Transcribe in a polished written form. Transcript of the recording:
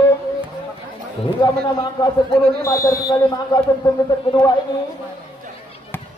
Sehingga menambah angka 10-5, tertinggal 5 angka Sumsum di set kedua ini.